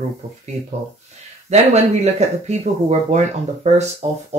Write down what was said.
Group of people. Then when we look at the people who were born on the 1st of